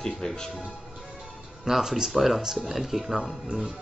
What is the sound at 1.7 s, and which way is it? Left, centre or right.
Speech, centre.